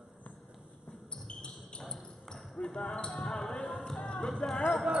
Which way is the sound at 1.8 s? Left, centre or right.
Centre.